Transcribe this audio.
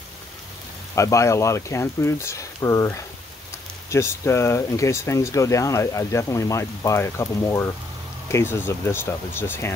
I buy a lot of canned foods for just in case things go down. I definitely might buy a couple more cases of this stuff. It's just